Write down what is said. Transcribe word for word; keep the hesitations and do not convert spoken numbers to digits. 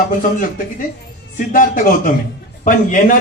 आपण समजू शकतो की ते सिद्धार्थ गौतम आहे. पण येणारे.